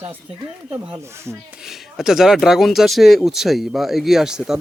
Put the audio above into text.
চাষ থেকে এটা ভালো। আচ্ছা, যারা ড্রাগন চাষে উৎসাহী বা এগিয়ে আসছে তাদের।